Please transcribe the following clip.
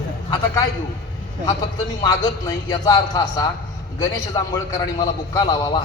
आता काय घेऊ? हा फक्त मी मागत नाही, याचा अर्थ असा गणेश जांभळकरांनी मला बुक्का लावावा.